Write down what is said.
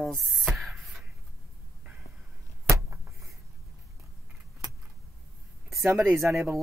Somebody's unable to